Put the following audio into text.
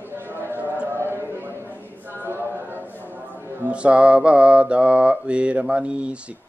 මුසාවාදා වේරමණී.